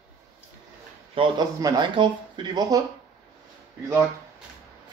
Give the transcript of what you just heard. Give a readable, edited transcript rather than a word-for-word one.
Schaut, das ist mein Einkauf für die Woche. Wie gesagt,